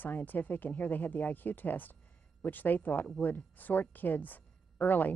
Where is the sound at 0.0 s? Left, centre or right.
Left.